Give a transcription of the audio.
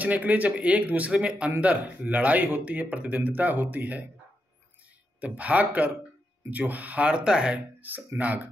बचने के लिए जब एक दूसरे में अंदर लड़ाई होती है, प्रतिद्वंदिता होती है, तो भागकर जो हारता है नाग।